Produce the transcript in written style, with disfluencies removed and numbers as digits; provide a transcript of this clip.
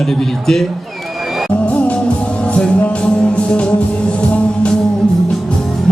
Birlikte. Sevdalısın İstanbul.